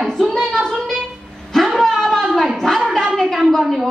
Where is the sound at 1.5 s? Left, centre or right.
Centre.